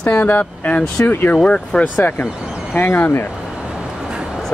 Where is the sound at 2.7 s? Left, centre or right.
Left.